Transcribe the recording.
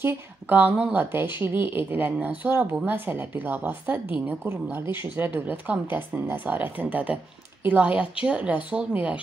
Ki, qanunla dəyişiklik ediləndən sonra bu məsələ bilavasitə Dini Qurumlarla İş üzrə Dövlət Komitəsinin nəzarətindədir. İlahiyyatçı Rəsul.